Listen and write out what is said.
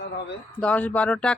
10-12টা।